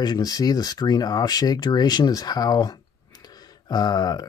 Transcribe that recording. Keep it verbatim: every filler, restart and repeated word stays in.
As you can see, the screen off shake duration is how uh,